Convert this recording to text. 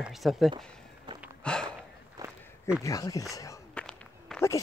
Or something. Good God, look at this hill. Look at